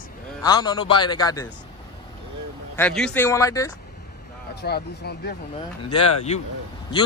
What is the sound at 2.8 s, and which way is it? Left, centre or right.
Speech, centre.